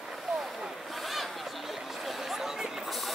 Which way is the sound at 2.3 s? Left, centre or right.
Centre.